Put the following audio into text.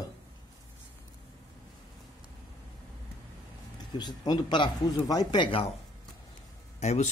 Aqui onde o parafuso vai pegar, ó. Aí você